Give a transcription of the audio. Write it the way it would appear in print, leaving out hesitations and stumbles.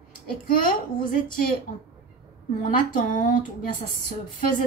Et que vous étiez en attente, ou bien ça se faisait.